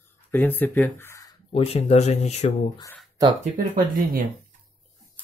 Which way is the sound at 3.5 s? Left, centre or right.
Right.